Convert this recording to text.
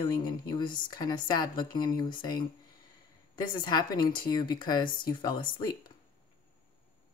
And he was kind of sad looking, and he was saying, this is happening to you because you fell asleep.